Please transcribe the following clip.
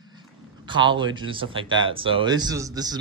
College and stuff like that. So this is